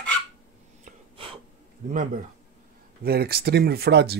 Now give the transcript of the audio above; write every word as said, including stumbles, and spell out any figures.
Remember, they're extremely fragile.